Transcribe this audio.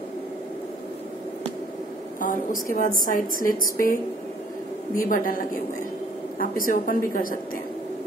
और उसके बाद साइड स्लिट्स पे भी बटन लगे हुए हैं, आप इसे ओपन भी कर सकते हैं।